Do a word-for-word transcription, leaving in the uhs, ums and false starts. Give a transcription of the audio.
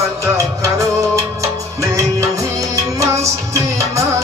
करो, मैं यूं ही मस्ती ना।